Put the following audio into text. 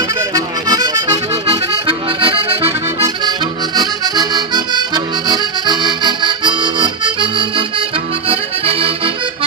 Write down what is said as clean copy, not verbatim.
Cambiare maestro.